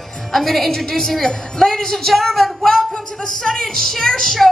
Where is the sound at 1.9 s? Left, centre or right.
Centre.